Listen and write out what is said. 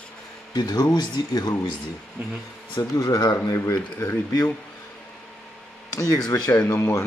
Підгрузді і грузді. Це дуже гарний вид грибів. Їх, звичайно, можна.